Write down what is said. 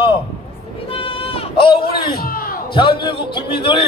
우리 대한민국 국민들이.